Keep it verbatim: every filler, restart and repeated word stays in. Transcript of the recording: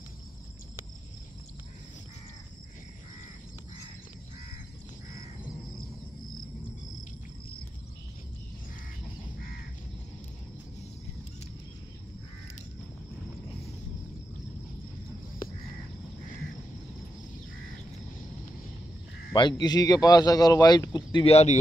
भाई किसी के पास अगर वाइट कुत्ती भी आ रही हो।